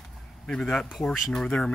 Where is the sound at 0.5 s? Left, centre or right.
Centre.